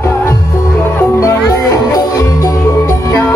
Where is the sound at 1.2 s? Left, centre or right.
Left.